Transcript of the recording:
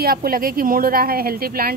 आपको लगे कि मुड़ रहा है, हेल्थी प्लांट।